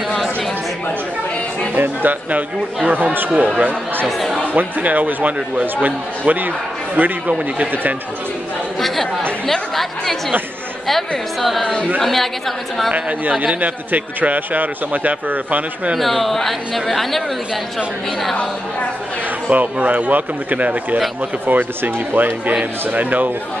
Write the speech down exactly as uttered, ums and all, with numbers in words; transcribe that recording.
The wrong things. And uh, now you were, you were homeschooled, right? So one thing I always wondered was when, what do you, where do you go when you get detention? Never got detention, ever. So um, I mean, I guess I went to my room. I, I, yeah, you didn't have to take the trash out or something like that for a punishment? No, I never. I never really got in trouble being at home. Well, Mariah, welcome to Connecticut. I'm looking forward to seeing you play in games, and I know